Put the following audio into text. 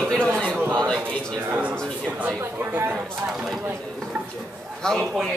He could only hold like 18 pounds. He could probably notice how light his is. How?